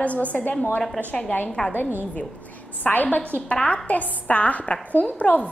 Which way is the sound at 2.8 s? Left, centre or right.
Left.